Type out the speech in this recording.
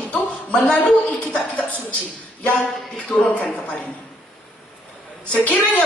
Itu melalui kitab-kitab suci yang diturunkan kepadanya. Sekiranya